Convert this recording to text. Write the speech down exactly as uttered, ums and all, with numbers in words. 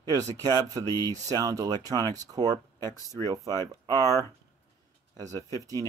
Here's the cab for the Sound Electronics Corp X three oh five R. Has a fifteen